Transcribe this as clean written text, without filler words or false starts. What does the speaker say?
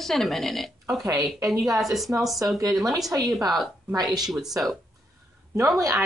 Cinnamon in it. Okay, and you guys, it smells so good. And let me tell you about my issue with soap. Normally, I